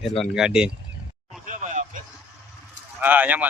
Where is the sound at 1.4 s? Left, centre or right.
Right.